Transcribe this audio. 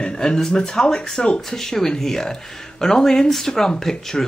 And there's metallic silk tissue in here, and on the Instagram picture it